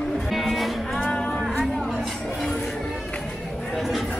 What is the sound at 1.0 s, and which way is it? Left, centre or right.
Cattle, centre.